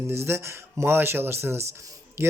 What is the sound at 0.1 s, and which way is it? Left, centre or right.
A man's voice, right.